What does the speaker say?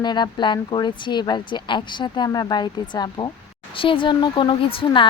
বোনেরা প্ল্যান করেছি এবার যে একসাথে আমরা বাড়িতে যাব, সেজন্য কোনো কিছু না।